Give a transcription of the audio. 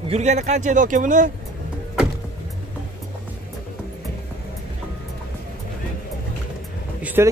Yurgani qancha edi aka buni? Yuztalik.